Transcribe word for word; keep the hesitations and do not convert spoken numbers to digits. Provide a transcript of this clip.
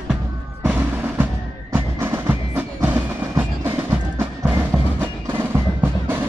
(no speech)